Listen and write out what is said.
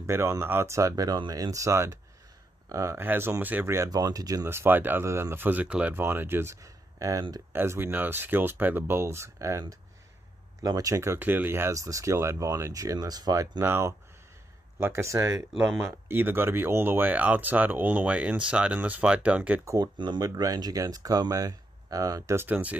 Better on the outside, better on the inside. Has almost every advantage in this fight other than the physical advantages. And as we know, skills pay the bills, and Lomachenko clearly has the skill advantage in this fight. Now, like I say, Loma either got to be all the way outside or all the way inside in this fight. Don't get caught in the mid-range against Commey. Distance